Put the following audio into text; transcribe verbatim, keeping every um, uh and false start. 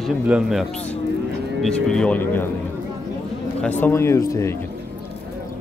Lekin bilolmayapmiz necha pulga olinganligi. Qaysi tomonga yursak ekan?